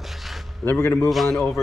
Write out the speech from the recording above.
And then we're gonna move on over